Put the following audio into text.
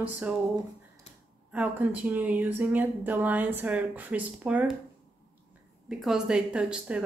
So I'll continue using it. The lines are crisper because they touched it